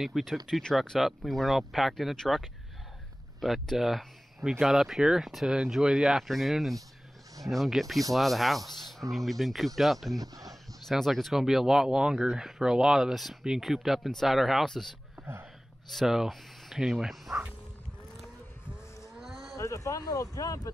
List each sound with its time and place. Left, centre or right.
0.0 s speech: centre
0.5 s speech: centre
1.0 s speech: centre
10.1 s speech: right
10.9 s speech: centre
15.9 s speech: centre
18.7 s livestock: centre
19.5 s speech: left